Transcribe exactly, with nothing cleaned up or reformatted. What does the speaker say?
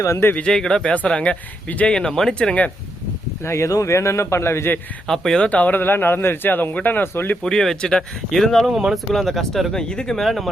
வந்து விஜய் கூட பேசுகிறாங்க. விஜய், என்னை மன்னிச்சிருங்க, நான் எதுவும் வேணும்னு பண்ணல விஜய். அப்போ ஏதோ தவறுதலாக நடந்துருச்சு, அதை உங்ககிட்ட நான் சொல்லி புரிய வச்சுட்டேன். இருந்தாலும் உங்கள் மனசுக்குள்ள அந்த கஷ்டம் இருக்கும். இதுக்கு மேலே நம்ம.